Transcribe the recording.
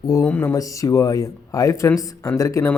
ఓం నమ శివాయ. Hi friends, అందరికీ.